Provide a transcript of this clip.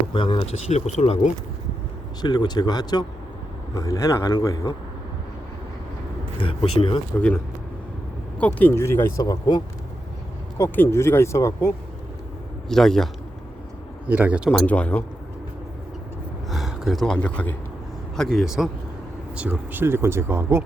보양해놨죠. 실리콘 쏠라고 실리콘 제거했죠. 이렇게 해나가는 거예요. 네, 보시면 여기는 꺾인 유리가 있어갖고 일하기가 좀 안 좋아요. 그래도 완벽하게 하기 위해서 지금 실리콘 제거하고.